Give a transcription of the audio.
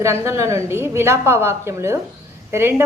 గ్రంథంలో నుండి విలాప వాక్యములు 2వ.